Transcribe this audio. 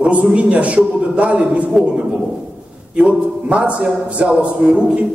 Розуміння, що буде далі, ні в кого не було. І от нація взяла в свої руки.